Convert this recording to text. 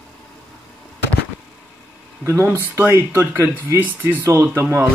Гном стоит только 200 золота мало.